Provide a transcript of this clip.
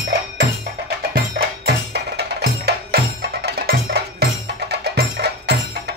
(no speech)